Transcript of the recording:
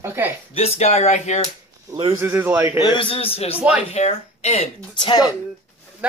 Okay. This guy right here loses his leg hair. Loses his leg hair in 10.